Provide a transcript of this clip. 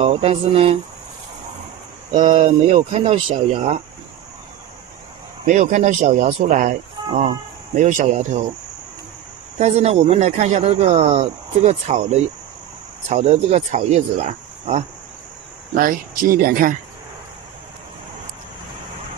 但是呢，没有看到小芽，没有看到小芽出来啊，没有小芽头。但是呢，我们来看一下这个草的这个草叶子吧，啊，来近一点看。